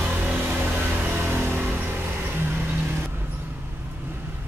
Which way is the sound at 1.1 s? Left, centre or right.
Right.